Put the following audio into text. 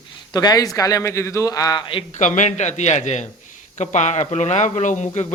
તો ગાઈઝ, કાલે અમે કીધું હતું, આ એક કમેન્ટ હતી આજે કે પેલો ના પેલો મૂકે.